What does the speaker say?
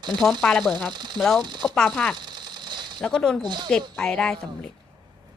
มันพร้อมปาระเบิดครับ แล้วก็ปาพลาด แล้วก็โดนผมเก็บไปได้สำเร็จ